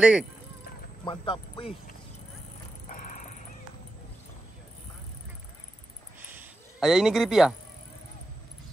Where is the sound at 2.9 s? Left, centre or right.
Left.